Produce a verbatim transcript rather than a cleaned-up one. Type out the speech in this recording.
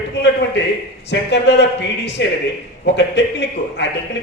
పెట్టుకున్నటువంటి శంకర్ దాదా పీడీసీ అనేది ఒక టెక్నిక్. ఆ టెక్నిక్.